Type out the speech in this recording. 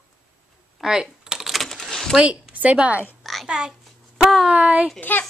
All right. Wait, say bye. Bye. Bye. Bye. Can't.